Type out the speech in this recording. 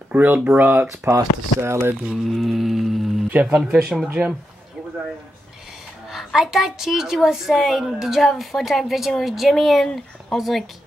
Grilled brats, pasta salad. Did you have fun fishing with Jim? I thought Gigi was saying, did you have a fun time fishing with Jimmy? And I was like,